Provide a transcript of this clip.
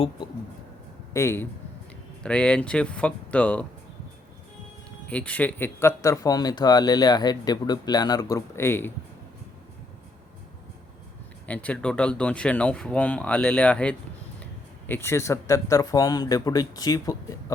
Group A, तर यांचे फक्त 171 फॉर्म इथं आलेले आहेत. Deputy planar group A यांचे टोटल 209 फॉर्म आलेले आहेत. 177 form deputy chief.